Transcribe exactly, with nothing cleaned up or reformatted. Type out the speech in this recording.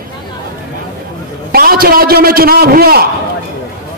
पांच राज्यों में चुनाव हुआ।